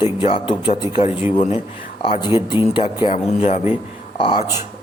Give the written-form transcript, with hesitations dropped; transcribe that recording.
জাতক জাতিকার জীবনে আজকের দিনটা কেমন যাবে? আজ।